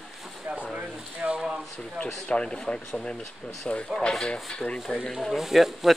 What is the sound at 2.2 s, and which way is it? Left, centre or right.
Speech, left.